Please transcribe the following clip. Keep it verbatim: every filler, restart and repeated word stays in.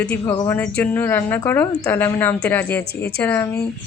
যদি ভগবানের জন্য রান্না করো তাহলে আমি নামতে রাজি আছি, এছাড়া আমি।